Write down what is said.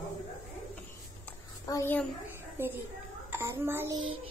और ये मेरी अलमारी।